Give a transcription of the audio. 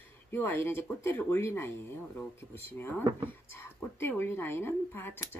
이 아이는 이제 꽃대를 올린 아이예요. 이렇게 보시면, 자, 꽃대 올린 아이는 바짝.